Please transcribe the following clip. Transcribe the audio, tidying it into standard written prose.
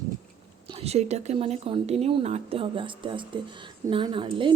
সেইটাকে মানে কন্টিনিউ নাড়তে হবে আস্তে আস্তে, না নাড়লে।